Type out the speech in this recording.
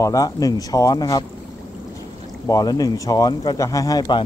อละ1ช้อนนะครับ บ่อละ1ช้อนก็จะให้ไป